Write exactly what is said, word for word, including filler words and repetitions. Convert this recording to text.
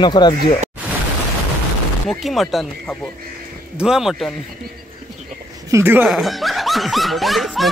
ଖରାପ ଯିବ। Smoky mutton ହବ, ଧୂଆଁ ମଟନ୍, ଧୂଆଁ।